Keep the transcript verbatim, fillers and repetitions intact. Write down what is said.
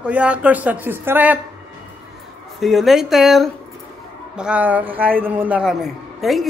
Kuya Kers at Sister Ed. See you later. Baka kakain na muna kami. Thank you.